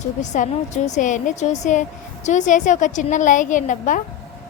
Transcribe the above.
చూపిస్తాను, చూసేయండి. చూసేసి ఒక చిన్న లైక్ వేయండి అబ్బా.